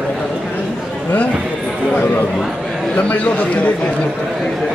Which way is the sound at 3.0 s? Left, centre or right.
Left.